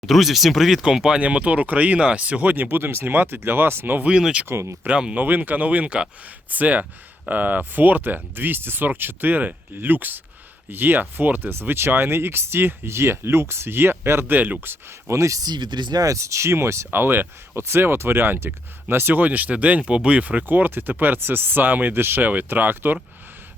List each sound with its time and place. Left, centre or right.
0.0 s speech: centre; by 4.1 s right
4.1 s speech: centre
4.4 s speech: right
4.9 s speech: centre
5.2 s speech: right
15.4 s speech: right
16.0 s speech: right
16.9 s speech: right